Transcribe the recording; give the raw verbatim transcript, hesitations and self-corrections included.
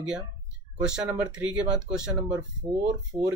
गया। Question number three के बाद question number four, four.